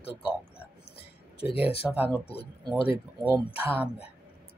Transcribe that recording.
都講啦，最緊要收翻個本，我唔貪嘅。